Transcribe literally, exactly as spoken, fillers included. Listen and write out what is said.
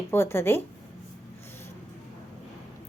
అయిపోతుంది.